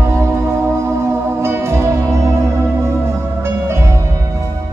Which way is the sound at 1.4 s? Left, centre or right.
Right.